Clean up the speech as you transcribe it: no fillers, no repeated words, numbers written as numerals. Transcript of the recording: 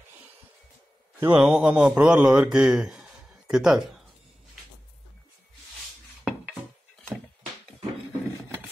Y bueno, vamos a probarlo a ver qué tal.